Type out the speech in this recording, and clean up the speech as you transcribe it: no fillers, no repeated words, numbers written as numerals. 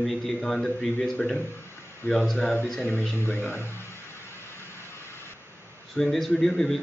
We click on the previous button, we also have this animation going on. So in this video we will